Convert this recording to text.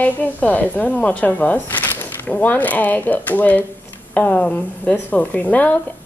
Egg, because it's not much of us. One egg with this full cream milk.